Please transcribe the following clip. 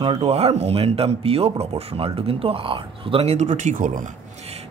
To R, momentum PO proportional to কিন্তু আর। সুতরাং এই দুটো ঠিক হলো না।